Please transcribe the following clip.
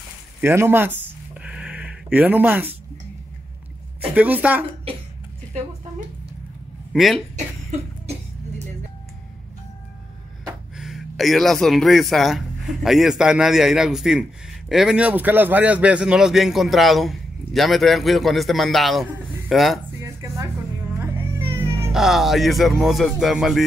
Mira nomás. Mira nomás. ¿Sí te gusta? ¿Sí te gusta, miel? ¿Miel? Ahí es la sonrisa. Ahí está Nadia, ahí Agustín. He venido a buscarlas varias veces, no las había encontrado. Ya me traían cuidado con este mandado, ¿verdad? Sí, es que andaba con mi mamá. Ay, es hermosa esta malita.